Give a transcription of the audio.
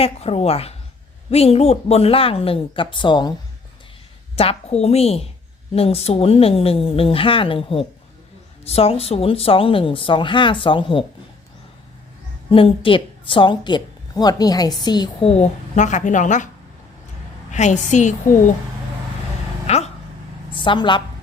ครัว วิ่งลูดบนล่าง1กับ2จับคูมี่10 11 15 16 20 21 25 26 17 27งวดนี้ให้4คู่เนาะค่ะพี่น้องเนาะให้4คู่ เอาสำหรับ